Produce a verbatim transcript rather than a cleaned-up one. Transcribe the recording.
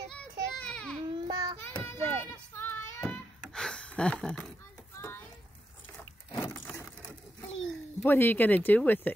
Muffin. Please. What are you gonna do with it?